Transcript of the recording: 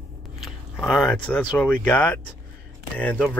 All right, so that's what we got. And don't forget.